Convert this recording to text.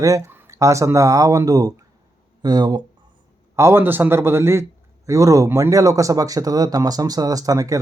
ಆ ಒಂದು ಸಂದರ್ಭದಲ್ಲಿ ಇವರು ಮಂಡ್ಯ ಲೋಕಸಭಾ ಕ್ಷೇತ್ರದ ತಮ್ಮ ಸಂಸದ ಸ್ಥಾನಕ್ಕೆ.